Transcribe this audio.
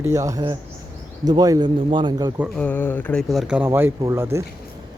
நேரடியாக துபாயிலிருந்து விமானங்கள் கிடைப்பதற்கான வாய்ப்பு உள்ளது.